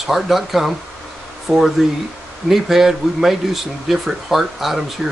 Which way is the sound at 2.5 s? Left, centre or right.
Centre.